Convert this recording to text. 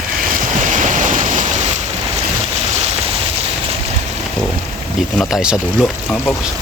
Oo, dito na tayo sa dulo, mga bogs.